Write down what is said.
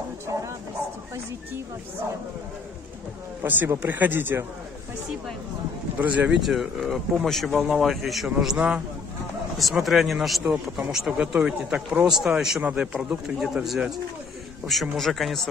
Радости, позитива всем. Спасибо, приходите. Спасибо. Друзья, видите, помощь в Волновахе еще нужна, несмотря ни на что, потому что готовить не так просто, еще надо и продукты где-то взять. В общем, уже конец.